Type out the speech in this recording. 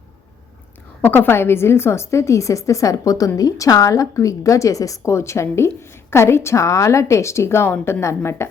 ఒక 5 విజిల్స్ వస్తే తీసేస్తే సరిపోతుంది. చాలా క్విక్గా చేసేసుకోవచ్చండి. కర్రీ చాలా టేస్టీగా ఉంటుందన్నమాట.